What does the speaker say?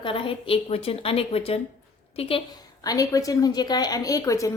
प्रकार आहेत, एकवचन, अनेकवचन. ठीक आहे. अनेकवचन म्हणजे काय आणि एकवचन.